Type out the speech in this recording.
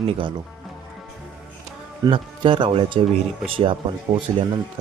निघालो. नकट्या रावळ्याच्या विहिरीपाशी आपण पोहोचल्यानंतर.